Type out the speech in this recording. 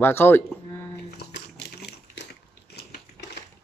បាទខូច។